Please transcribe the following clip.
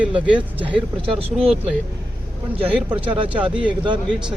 लगेच जाहीर प्रचार सुरू होत नाही, पण जाहीर प्रचाराच्या आधी एकदा नीट.